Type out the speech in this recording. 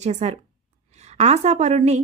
చేశారు. ఆశాపరుణ్ణి.